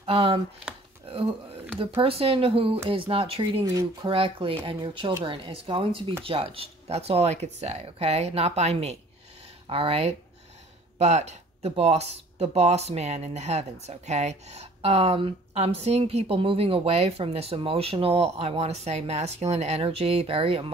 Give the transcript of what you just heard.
The person who is not treating you correctly and your children is going to be judged. That's all I could say, okay? Not by me, all right? But the boss man in the heavens, okay? I'm seeing people moving away from this emotional, I want to say masculine energy, very